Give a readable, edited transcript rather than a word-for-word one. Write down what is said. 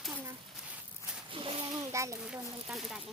Ano? Doon yan galing. Doon kami galing.